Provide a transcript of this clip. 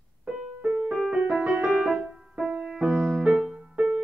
(no speech)